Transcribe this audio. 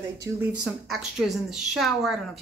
They do leave some extras in the shower. I don't know if